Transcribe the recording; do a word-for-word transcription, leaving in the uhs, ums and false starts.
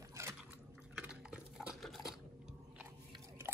(no speech)